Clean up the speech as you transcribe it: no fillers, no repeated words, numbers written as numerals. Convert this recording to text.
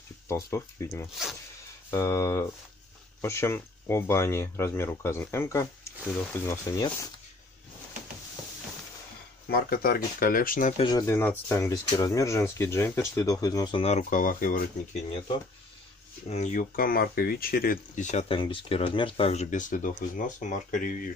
Типа толстовки, видимо. В общем, оба они, размер указан М-ка, следов износа нет. Марка Target Collection, опять же, 12 английский размер, женский джемпер, следов износа на рукавах и воротнике нету. Юбка марка Witchery, 10 английский размер, также без следов износа. Марка.